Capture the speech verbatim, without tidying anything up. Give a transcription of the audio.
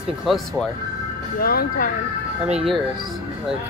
It's been closed for? Long time. How many years? Like.